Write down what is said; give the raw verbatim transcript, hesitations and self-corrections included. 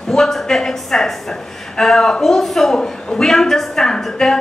What the excess. Uh, also, we understand that.